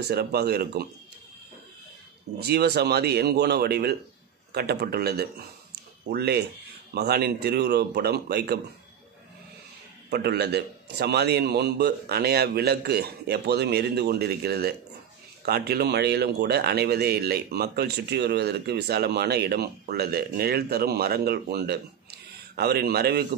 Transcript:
சிறப்பாக இருக்கும். ஜீவசமாதி எண்கோண வடிவில் கட்டப்பட்டுள்ளது. உள்ளே மகானின் திருவுருவப்படம் வைக்கப்பட்டுள்ளது. சமாதியின் முன்பு அணையா விளக்கு எப்போதும் எரிந்து கொண்டிருக்கிறது. காற்றிலும் மழையிலும் கூட அணைவதே இல்லை. மக்கள் சுற்றி வருவதற்கு விசாலமான இடம் உள்ளது. நிழல் தரும் மரங்கள் உண்டு. அவரின் மறைவுக்கு.